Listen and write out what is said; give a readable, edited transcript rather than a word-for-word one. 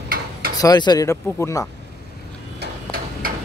Sorry sorry, এটা পুকুর না।